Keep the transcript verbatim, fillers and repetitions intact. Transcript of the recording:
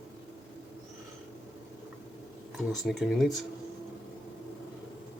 Класний камінець.